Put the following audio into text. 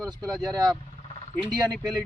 વર્ષ પહેલાં જ્યારે આ ઇન્ડિયાની પહેલી.